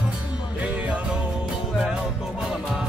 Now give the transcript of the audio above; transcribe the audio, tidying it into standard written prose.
Hey hallo, welkom allemaal.